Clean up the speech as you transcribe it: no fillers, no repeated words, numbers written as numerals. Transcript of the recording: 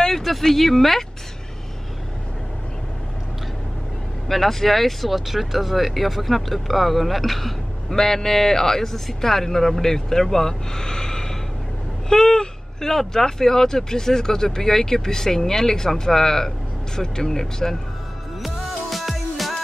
Jag är utanför gymmet. Men alltså jag är så trött, alltså jag får knappt upp ögonen. Men ja, jag ska sitta här i några minuter och bara ladda, för jag har typ precis gått upp, jag gick upp ur sängen liksom för 40 minuter sedan.